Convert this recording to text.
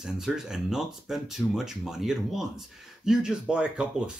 Sensors and not spend too much money at once. You just buy a couple of